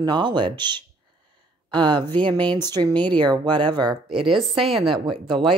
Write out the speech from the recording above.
Knowledge via mainstream media or whatever. It is saying that the light